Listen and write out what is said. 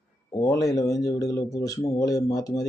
ஓலையில் வேஞ்ச வீடுகள் ஒவ்வொரு வருஷமும் ஓலையை மாற்றி மாற்றி.